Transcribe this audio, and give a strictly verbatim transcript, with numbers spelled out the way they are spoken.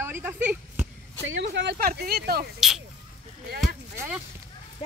Ahorita sí. Seguimos con el partidito. Allá, allá, allá, allá.